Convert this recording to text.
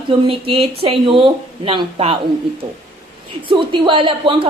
Communicate sa inyo ng taong ito. So, tiwala po ang